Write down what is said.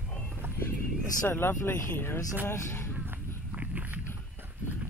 It's so lovely here, isn't it?